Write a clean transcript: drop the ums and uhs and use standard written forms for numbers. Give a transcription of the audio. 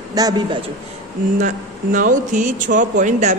ડાબી બાજુ, 9થી 6 પોઈન્ટ ડાબી.